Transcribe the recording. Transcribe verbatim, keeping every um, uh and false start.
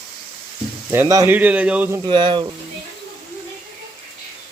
ఎందాక వీడియోలో చదువుతుంటే.